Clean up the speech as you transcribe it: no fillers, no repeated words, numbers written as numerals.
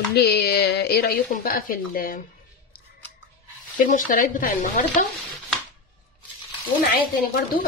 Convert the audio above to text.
إيه رأيكم بقى في المشتريات بتاع النهارده. ومعايا تاني برضو.